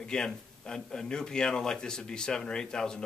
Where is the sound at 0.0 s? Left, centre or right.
Centre.